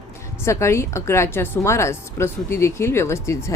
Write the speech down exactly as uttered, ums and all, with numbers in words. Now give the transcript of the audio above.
सकाळी अकराच्या सुमारास प्रसूती देखील व्यवस्थित झाली.